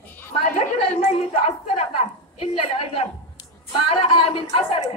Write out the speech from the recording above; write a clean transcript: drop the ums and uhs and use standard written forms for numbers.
ما ذكر الميت الصدقة إلا العظم ما رأى من أثرها.